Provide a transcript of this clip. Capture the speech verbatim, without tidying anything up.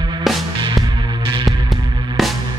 (no speech)